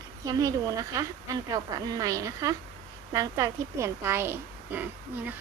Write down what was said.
เทียบให้ดูนะคะ อันเก่ากับอันใหม่นะคะ หลังจากที่เปลี่ยนไป นี่นะคะ